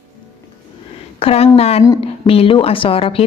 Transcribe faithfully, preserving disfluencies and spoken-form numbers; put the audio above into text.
ครั้งนั้นมีลูกอสรพิษ